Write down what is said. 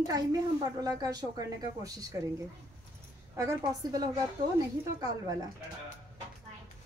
Time में हम पटोला का शो करने का कोशिश करेंगे, अगर पॉसिबल होगा तो, नहीं तो काल वाला।